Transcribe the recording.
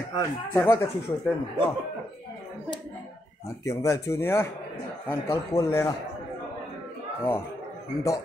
Sangha te chu hruai ten aw. An tiang vel chu nia an kal kual leng a aw an dawh.